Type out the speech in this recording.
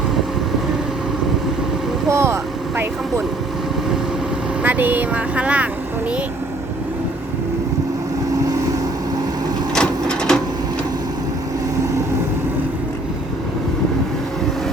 คุณพ่อไปข้างบน นาเดมาข้างล่างตรงนี้